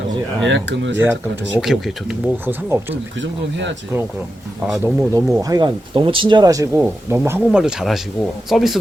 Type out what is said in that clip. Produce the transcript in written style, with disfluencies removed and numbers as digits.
거지? 예약금을 살짝 예약금 좀. 받으시고. 오케이. 뭐 그건 상관없죠. 그 정도는 해야지. 그럼. 아, 너무 너무 하여간 너무 친절하시고 너무 한국말도 잘하시고 서비스.